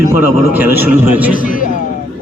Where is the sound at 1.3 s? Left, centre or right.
Left.